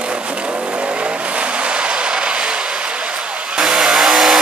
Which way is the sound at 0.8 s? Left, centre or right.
Right.